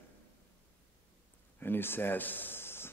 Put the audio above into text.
And he says,